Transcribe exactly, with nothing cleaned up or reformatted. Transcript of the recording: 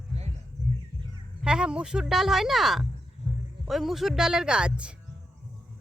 হ্যাঁ হ্যাঁ, মুসুর ডাল হয় না, ওই মুসুর ডালের গাছ।